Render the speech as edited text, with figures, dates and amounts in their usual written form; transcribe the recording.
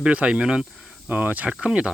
10일 사이면은 잘 큽니다.